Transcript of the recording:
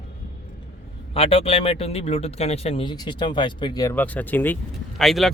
Auto climate ఉంది, Bluetooth connection, music system, 5 speed gear box వచ్చింది. 5 లక్ష.